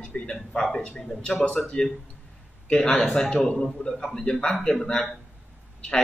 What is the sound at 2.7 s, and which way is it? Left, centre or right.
Speech, centre.